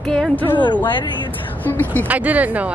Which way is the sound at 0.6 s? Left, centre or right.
Left.